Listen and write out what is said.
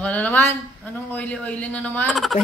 Ano naman? Anong oily-oily na naman?